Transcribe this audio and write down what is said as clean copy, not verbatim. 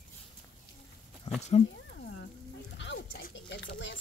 Want some? Yeah. I'm out. I think that's the last.